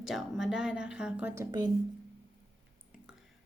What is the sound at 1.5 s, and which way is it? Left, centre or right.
Speech, centre.